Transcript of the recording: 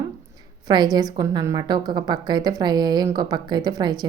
Fry చేసుకుంటున్నాను అనమాట. ఒక పక్క అయితే ఫ్రై అయ్యి ఇంకో పక్క అయితే ఫ్రై.